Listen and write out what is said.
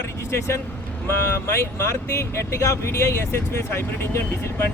Registration, Maruti Ertiga VDI SHVS hybrid engine, diesel Bandi.